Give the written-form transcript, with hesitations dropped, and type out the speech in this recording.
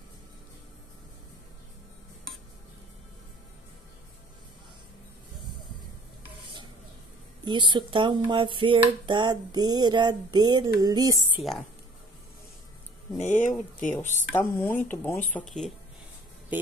Isso tá uma verdadeira delícia. Meu Deus, tá muito bom isso aqui.